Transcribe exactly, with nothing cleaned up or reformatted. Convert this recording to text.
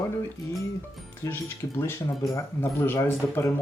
І трішечки ближче набира- наближаюсь до перемоги.